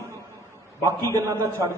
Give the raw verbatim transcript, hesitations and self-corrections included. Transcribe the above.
باقی گلاں دا چھڈ۔